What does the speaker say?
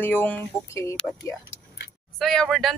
Yung bouquet, but yeah. So yeah, we're done.